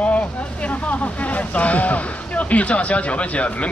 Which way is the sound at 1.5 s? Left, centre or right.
Left.